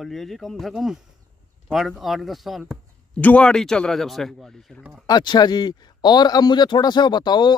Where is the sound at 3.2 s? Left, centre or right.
Left.